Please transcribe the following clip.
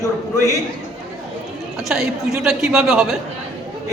পুরোহিত। আচ্ছা, এই পুজোটা কিভাবে হবে?